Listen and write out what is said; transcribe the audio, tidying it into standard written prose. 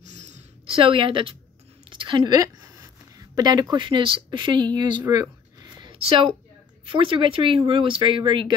So yeah, that's kind of it. But now the question is, should you use Rue? So for 3x3, Rue is very, very good.